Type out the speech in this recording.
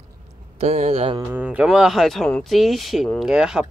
噔噔，咁啊係同之前嘅合。